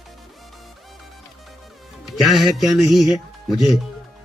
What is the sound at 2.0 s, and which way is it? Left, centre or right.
Speech, centre.